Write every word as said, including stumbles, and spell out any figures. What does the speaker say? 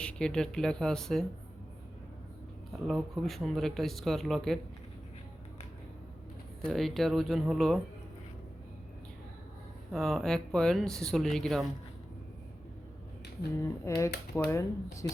Carat লেখা আছে। আল্লাহ, খুবই সুন্দর একটা স্কোয়ার লকেট। তো এইটার ওজন হলো এক পয়েন্ট ছেচল্লিশ গ্রাম, এক পয়েন্ট।